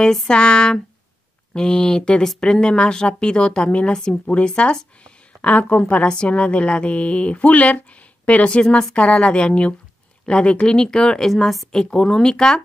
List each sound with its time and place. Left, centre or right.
0.3 s a woman's voice: centre
8.6 s a woman's voice: centre
8.9 s a woman's voice: left